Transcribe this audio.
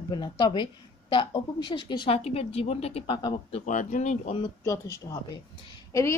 না, তবে তা অপু বিশ্বাসকে সাকিবের জীবনটাকে পাকাপোক্ত করার জন্যই অন্য যথেষ্ট হবে। এদিকে।